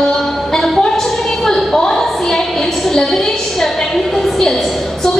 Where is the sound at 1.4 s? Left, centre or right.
Centre.